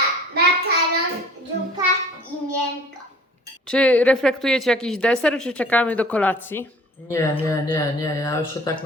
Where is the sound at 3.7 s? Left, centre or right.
Centre.